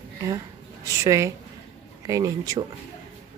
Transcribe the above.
Ya, 水可以粘住。